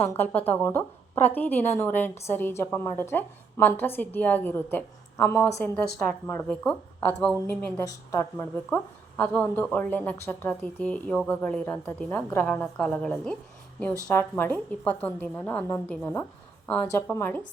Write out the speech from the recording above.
ಸಂಕಲ್ಪ ತಗೊಂಡು ಪ್ರತಿದಿನ 108 ಸರಿ ಜಪ ಮಾಡಿದ್ರೆ ಮಂತ್ರ ಸಿದ್ಧಿಯಾಗಿರುತ್ತೆ. ಅಮಾವಾಸ್ಯೆಯಿಂದ ಸ್ಟಾರ್ಟ್ ಮಾಡಬೇಕು ಅಥವಾ ಹುಣ್ಣಿಮೆಯಿಂದ ಸ್ಟಾರ್ಟ್ ಮಾಡಬೇಕು, ಅಥವಾ ಒಂದು ಒಳ್ಳೆ ನಕ್ಷತ್ರ, ತಿಥಿ, ಯೋಗಗಳಿರೋಂಥ ದಿನ, ಗ್ರಹಣ ಕಾಲಗಳಲ್ಲಿ ನೀವು ಸ್ಟಾರ್ಟ್ ಮಾಡಿ 21 ದಿನನೋ 11 ದಿನನೋ ಜಪ ಮಾಡಿ.